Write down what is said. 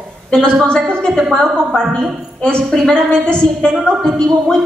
De los consejos que te puedo compartir es, primeramente, si ten un objetivo muy